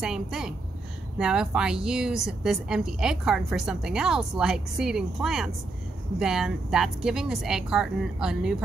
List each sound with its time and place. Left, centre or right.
0.0 s a woman's voice: centre